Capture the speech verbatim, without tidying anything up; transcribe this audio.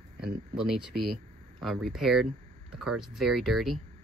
and will need to be um, repaired. The car is very dirty.